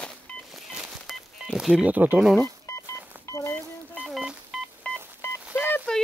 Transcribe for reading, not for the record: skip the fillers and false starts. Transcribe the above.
Aquí había otro tono, ¿no? Por ahí había otro, pero... Sí, pero.